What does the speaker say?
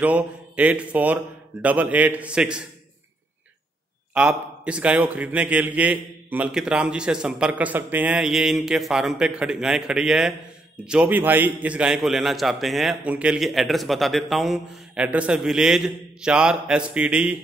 084886। आप इस गाय को खरीदने के लिए मलकीत राम जी से संपर्क कर सकते हैं। ये इनके फार्म पे गाय खड़ी है। जो भी भाई इस गाय को लेना चाहते हैं उनके लिए एड्रेस बता देता हूँ। एड्रेस है विलेज 4 SPD।